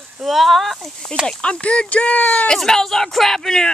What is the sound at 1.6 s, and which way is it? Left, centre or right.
Speech, left.